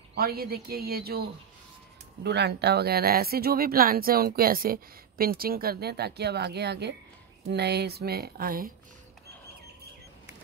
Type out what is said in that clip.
और ये देखिए, ये जो डुरांटा वगैरह ऐसे जो भी प्लांट्स हैं उनको ऐसे पिंचिंग कर दें ताकि अब आगे आगे नए इसमें आए।